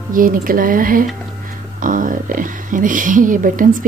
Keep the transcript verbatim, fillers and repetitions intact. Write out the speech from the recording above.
ये निकल आया है। और ये देखिए ये बटन्स भी।